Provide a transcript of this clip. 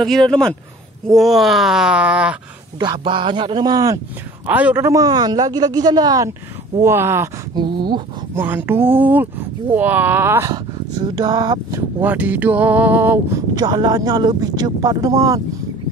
Lagi teman-teman. Wah, udah banyak teman-teman. Ayo teman-teman, lagi-lagi jalan. Wah, mantul. Wah, sedap. Wadidaw, jalannya lebih cepat teman-teman.